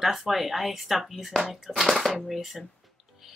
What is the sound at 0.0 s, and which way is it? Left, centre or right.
A woman's voice, centre.